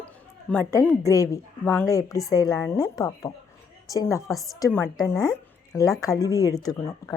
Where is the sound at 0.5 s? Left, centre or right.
Centre.